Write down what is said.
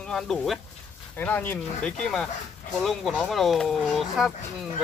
Ăn đủ ấy. Thế là nhìn đến khi mà bộ lông của nó bắt đầu sát.